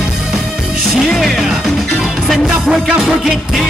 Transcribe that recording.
Yeah! Send up, wake up, forget.